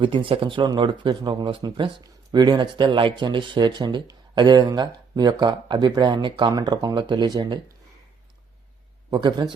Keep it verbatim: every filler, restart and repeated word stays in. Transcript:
With in సెకండ్స్లో notification రూపంలో వస్తుంది. ఫ్రెండ్స్, వీడియో నచ్చితే లైక్ చేయండి, షేర్ చేయండి. అదేవిధంగా మీ యొక్క అభిప్రాయాన్ని కామెంట్ రూపంలో తెలియజేయండి. Okay friends.